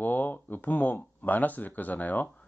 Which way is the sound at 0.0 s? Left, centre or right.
Left.